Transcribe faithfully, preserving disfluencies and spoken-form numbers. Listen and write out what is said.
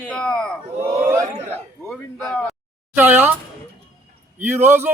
ఈరోజు.